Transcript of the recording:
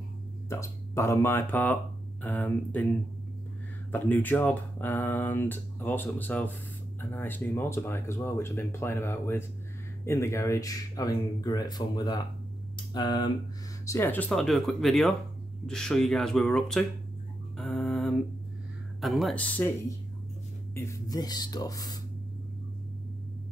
That's bad on my part. I've had a new job and I've also got myself a nice new motorbike as well, which I've been playing about with in the garage, having great fun with that. So yeah, just thought I'd do a quick video, just show you guys where we're up to. And let's see if this stuff